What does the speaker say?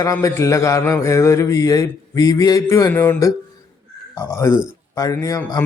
കയറാൻ പറ്റില്ല, കാരണം ഏതൊരു VVIP വന്നതുകൊണ്ട് ഇത് പഴനി.